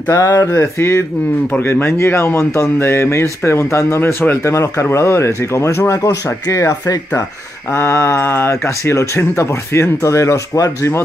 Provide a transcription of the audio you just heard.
Decir, porque me han llegado un montón de mails preguntándome sobre el tema de los carburadores, y como es una cosa que afecta a casi el 80% de los quads y motos.